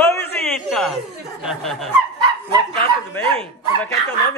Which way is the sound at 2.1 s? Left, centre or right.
Centre.